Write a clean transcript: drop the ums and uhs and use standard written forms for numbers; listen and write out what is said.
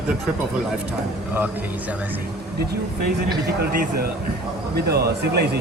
The trip of a lifetime. Okay, it's amazing. Did you face any difficulties with the civilization?